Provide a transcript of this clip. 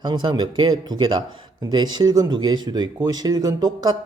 항상 몇 개? 두 개다. 근데 실근 두 개일 수도 있고 실근 똑같.